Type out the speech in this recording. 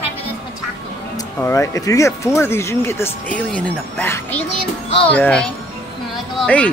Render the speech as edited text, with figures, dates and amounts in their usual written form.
All right, if you get 4 of these, you can get this alien in the back. Alien? Oh, okay. Like a little Hey,